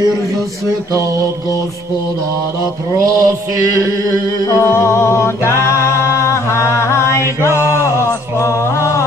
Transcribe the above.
Мир за света от Господа да просим. Подай, Господи.